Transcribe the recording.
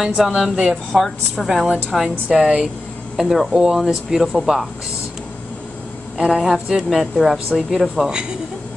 On them, they have hearts for Valentine's Day, and they're all in this beautiful box. And I have to admit, they're absolutely beautiful.